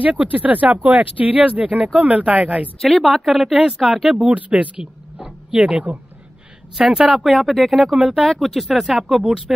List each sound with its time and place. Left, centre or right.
0.0 s speech: right
2.8 s speech: centre
4.3 s speech: right
5.5 s speech: right
7.1 s speech: centre
7.9 s speech: centre
8.4 s speech: centre
9.1 s speech: centre